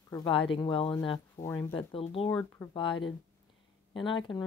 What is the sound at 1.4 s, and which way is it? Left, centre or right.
Speech, centre.